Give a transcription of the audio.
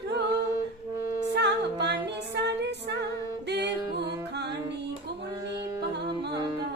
সা পা নি সা রে সা, দেহ খানি কোমল নি পা মা গা।